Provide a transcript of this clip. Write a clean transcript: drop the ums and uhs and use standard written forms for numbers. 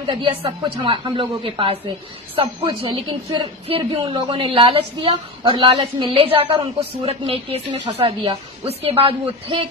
का दिया, सब कुछ हम लोगों के पास है, सब कुछ है, लेकिन फिर भी उन लोगों ने लालच दिया और लालच में ले जाकर उनको सूरत में एक केस में फंसा दिया। उसके बाद वो थे।